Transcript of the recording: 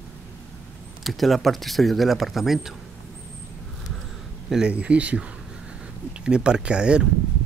Esta es la parte exterior del apartamento, del edificio. Tiene parqueadero.